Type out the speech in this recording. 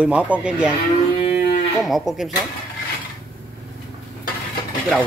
11 con kem vàng, có một con kem xám. Cái đầu.